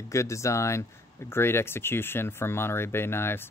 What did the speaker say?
Good design, great execution from Monterey Bay Knives.